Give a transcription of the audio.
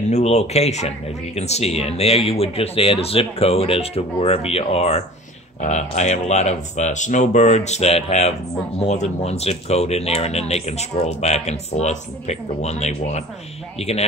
New location, as you can see, and there you would just add a zip code as to wherever you are. I have a lot of snowbirds that have more than one zip code in there, and then they can scroll back and forth and pick the one they want. You can